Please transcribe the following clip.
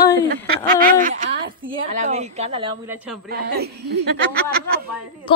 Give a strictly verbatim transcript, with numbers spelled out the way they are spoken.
Ay, ay. Ah, cierto. A la mexicana le vamos a ir a chambrear. Como a ropa, decir.